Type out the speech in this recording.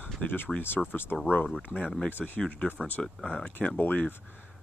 They just resurfaced the road, which, man, it makes a huge difference. I can't believe.